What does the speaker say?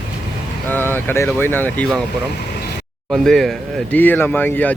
கடையில் போய் நாங்கள் டீ வாங்க போகிறோம். வந்து டீ எல்லாம் வாங்கியாச்சு.